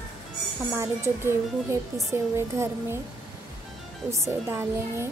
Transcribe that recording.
हमारे जो गेहूँ है पिसे हुए घर में, उसे डालेंगे।